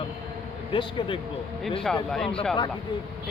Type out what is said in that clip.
দেশকে দেখবো। ইনশাআল্লাহ, ইনশাআল্লাহ। প্রাকৃতিক।